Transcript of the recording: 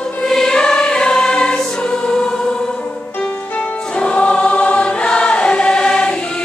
Kyrie Iesu. Dona ei.